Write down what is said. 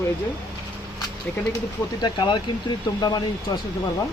এই যে এখানে কিন্তু প্রতিটা কালার কিন্তু তোমরা মানে চয়েস নিতে পারবা।